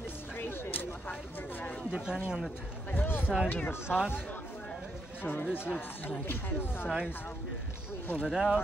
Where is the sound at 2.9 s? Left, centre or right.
Left.